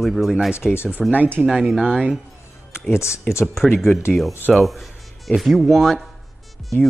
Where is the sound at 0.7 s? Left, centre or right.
Left.